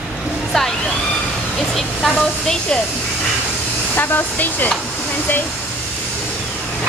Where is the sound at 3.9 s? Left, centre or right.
Left.